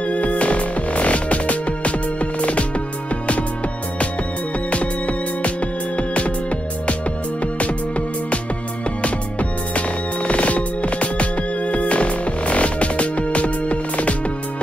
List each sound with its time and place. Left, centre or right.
0.0 s music: left
4.6 s music: left
7.5 s music: left